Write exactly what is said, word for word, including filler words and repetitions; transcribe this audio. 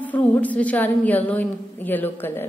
Fruits which are in yellow in yellow color.